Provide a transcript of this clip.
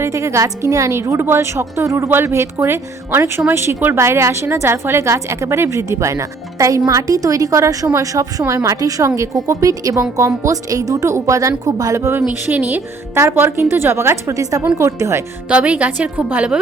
থেকে গাছ কিনে আনি, রুট বল, শক্ত রুট বল ভেদ করে অনেক সময় শিকড় বাইরে আসে না, যার ফলে গাছ একেবারে বৃদ্ধি পায় না। তাই মাটি তৈরি করার সময় সব সময় মাটির সঙ্গে কোকোপিট এবং কম্পোস্ট এই দুটো উপাদান খুব ভালোভাবে মিশিয়ে নিয়ে তারপর কিন্তু জবা গাছ প্রতিস্থাপন করতে হয়, তবেই গাছের খুব ভালোভাবে।